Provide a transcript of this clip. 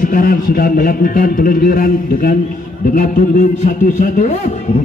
Sekarang sudah melakukan peluncuran dengan punggung 1-1.